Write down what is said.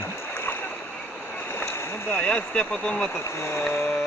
Ну да, я тебя потом этот.